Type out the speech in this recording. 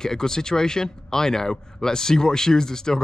It a good situation? I know. Let's see what shoes they've still got.